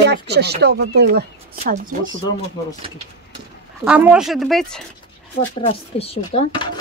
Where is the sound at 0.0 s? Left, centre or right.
Right.